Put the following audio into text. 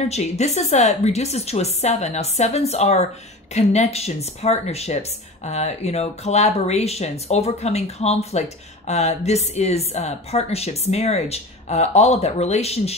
Energy. This is reduces to a 7. Now, sevens are connections, partnerships, collaborations, overcoming conflict. This is partnerships, marriage, all of that, relationships.